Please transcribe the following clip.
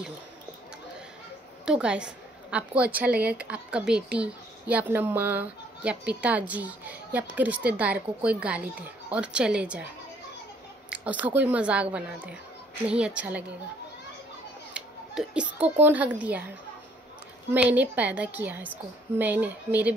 हूँ। तो गाइस, आपको अच्छा लगेगा कि आपका बेटी या अपना माँ या पिताजी या आपके रिश्तेदार को कोई गाली दे और चले जाए और उसका कोई मजाक बना दे? नहीं अच्छा लगेगा। तो इसको कौन हक दिया है? मैंने पैदा किया है इसको, मैंने, मेरे।